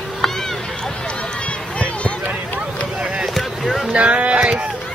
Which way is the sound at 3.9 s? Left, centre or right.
Right.